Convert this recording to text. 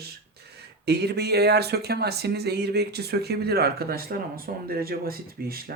Airbag'i eğer sökemezseniz airbagçi sökebilir arkadaşlar ama son derece basit bir işlem.